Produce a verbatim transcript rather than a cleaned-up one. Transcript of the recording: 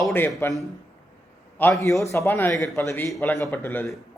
ஆவுடையப்பன் ஆகியோர் சபாநாயகர் பதவி வழங்கப்பட்டுள்ளது.